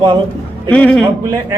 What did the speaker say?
সবগুলো।